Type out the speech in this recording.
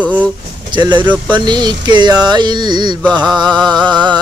चल रोपनी के आइल बहार।